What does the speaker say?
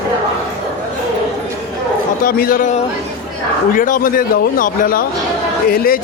आता मी जर उजेडामध्ये जाऊन आपल्याला LH.